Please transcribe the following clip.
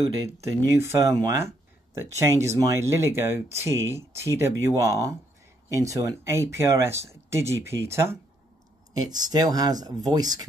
Loaded the new firmware that changes my LilyGo T-TWR into an APRS Digipeater. It still has voice